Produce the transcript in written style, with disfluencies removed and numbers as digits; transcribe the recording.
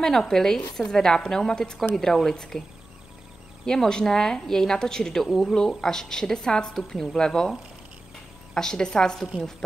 Rameno pily se zvedá pneumaticko-hydraulicky. Je možné jej natočit do úhlu až 60 stupňů vlevo a 60 stupňů vpravo.